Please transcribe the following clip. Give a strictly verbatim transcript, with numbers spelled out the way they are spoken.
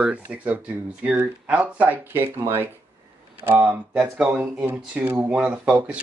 six oh twos. Your outside kick mic, um, that's going into one of the Focus.